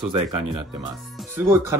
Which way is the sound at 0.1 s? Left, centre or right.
Right.